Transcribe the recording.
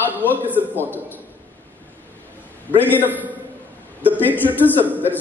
Hard work is important. Bring in the patriotism that is.